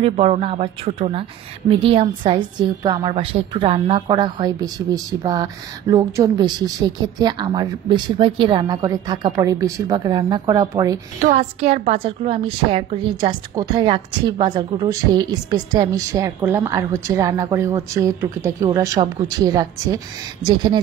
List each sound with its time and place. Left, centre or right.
0.0 s a woman's voice: right
11.1 s a woman's voice: right